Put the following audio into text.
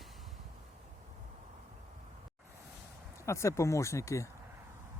А це помощники.